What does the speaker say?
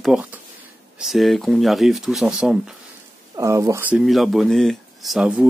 Importe, c'est qu'on y arrive tous ensemble à avoir ces 1000 abonnés. C'est à vous.